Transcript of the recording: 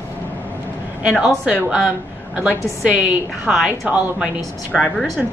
And also, I'd like to say hi to all of my new subscribers and